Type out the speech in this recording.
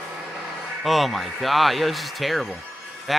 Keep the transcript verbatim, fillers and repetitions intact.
Oh my god. Yo, this is terrible.